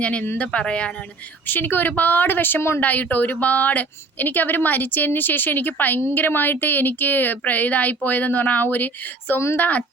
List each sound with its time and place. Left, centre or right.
0.0 s a woman's voice: left
1.5 s a woman's voice: left
2.8 s a woman's voice: left